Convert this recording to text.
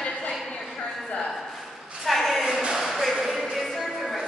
To tighten your turns up. Tighten, wait, his turns or my